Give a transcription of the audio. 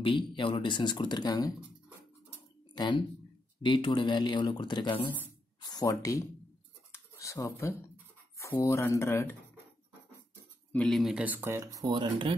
B எவ்வளோ distance கொடுத்துருக்காங்க? 10. D2ஓட value எவ்வளோ கொடுத்துருக்காங்க? 40. ஸோ அப்போ 400 millimeter square, 400.